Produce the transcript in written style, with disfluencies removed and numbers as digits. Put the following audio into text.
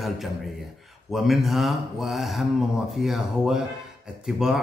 الجمعية، ومنها وأهم ما فيها هو اتباع.